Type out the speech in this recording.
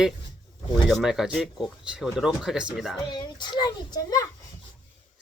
올 연말까지 꼭 채우도록 하겠습니다. 여기 1,000원 있잖아.